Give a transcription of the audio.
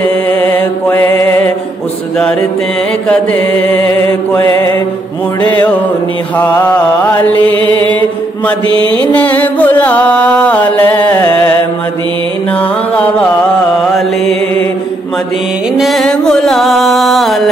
कोई उस दर ते कदे कोई मुड़ियो निहाली, मदीने बुला ले मदीना वाली, मदीने बुला।